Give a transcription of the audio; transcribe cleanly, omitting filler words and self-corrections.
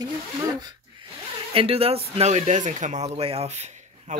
Can you move? And do those? No, it doesn't come all the way off. I